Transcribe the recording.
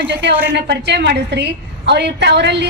ಜೊತೆ ಅವರನ್ನ ಪರಿಚಯ ಮಾಡಿಸ್ರಿ. ಅವರಲ್ಲಿ.